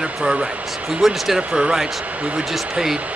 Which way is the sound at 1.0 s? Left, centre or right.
Centre.